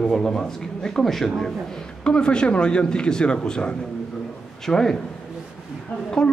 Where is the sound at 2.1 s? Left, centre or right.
Centre.